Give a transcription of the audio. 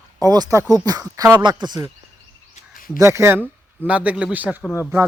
অবস্থা খুব খারাপ লাগতেছে। দেখেন, না দেখলে বিশ্বাস করবেন না।